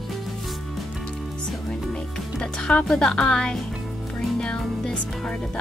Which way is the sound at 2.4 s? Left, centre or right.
Left.